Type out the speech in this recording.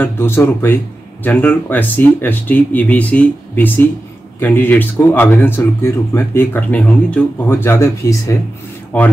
200 रुपये general, SC, ST, EBC, BC candidates को आवेदन शुल्क के रूप में पे करने होंगे, जो बहुत ज़्यादा फीस है। और।